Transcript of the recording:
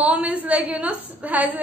Mom is like, you know, has